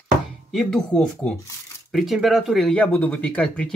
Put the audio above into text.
И в духовку. При температуре я буду выпекать при